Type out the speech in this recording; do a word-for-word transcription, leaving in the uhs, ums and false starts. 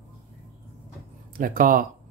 แล้วก็